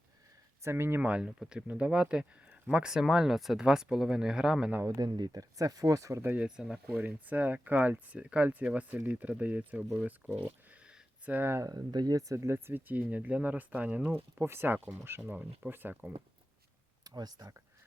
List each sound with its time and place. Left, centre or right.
0.6 s speech: right
1.0 s speech: centre
4.9 s speech: right
6.4 s speech: centre
6.9 s speech: right
10.7 s a sound: centre
11.3 s speech: right
11.6 s speech: right
12.1 s speech: right
14.1 s speech: right
17.0 s speech: right